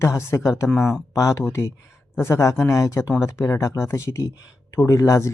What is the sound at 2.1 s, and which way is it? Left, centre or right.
Speech, left.